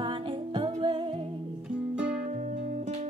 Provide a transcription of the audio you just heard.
Find it away.